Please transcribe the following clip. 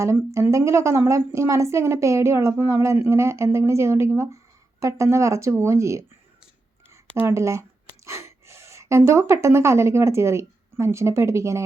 എന്നാലും എന്തെങ്കിലുമൊക്കെ നമ്മളെ ഈ മനസ്സിലിങ്ങനെ പേടിയുള്ളപ്പം നമ്മൾ ഇങ്ങനെ എന്തെങ്കിലും ചെയ്തുകൊണ്ടിരിക്കുമ്പോൾ പെട്ടെന്ന് വിറച്ച് പോവുകയും ചെയ്യും. അത് കണ്ടില്ലേ, എന്തോ പെട്ടെന്ന് കാലിലേക്ക് വിടച്ച് കയറി മനുഷ്യനെ പേടിപ്പിക്കാനായിട്ട്.